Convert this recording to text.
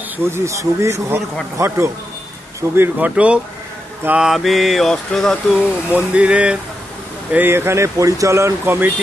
সুবীর ঘটক, সুবীর ঘটক। তা আমি অষ্টধাতু মন্দিরের এই এখানে পরিচালন কমিটি।